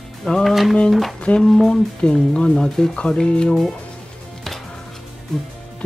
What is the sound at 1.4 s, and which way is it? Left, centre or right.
Speech, centre.